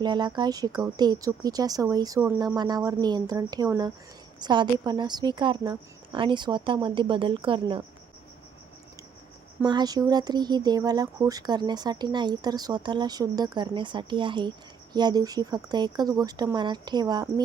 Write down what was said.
आपल्याला काय शिकवते? चुकीच्या सवयी सोडणं, मनावर नियंत्रण ठेवणं, साधेपणा स्वीकारणं आणि स्वतःमध्ये बदल करणं. महाशिवरात्री ही देवाला खुश करण्यासाठी नाही, तर स्वतःला शुद्ध करण्यासाठी आहे. या दिवशी फक्त एकच गोष्ट मनात ठेवा. मी.